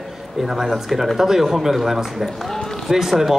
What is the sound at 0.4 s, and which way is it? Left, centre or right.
A man's voice, centre.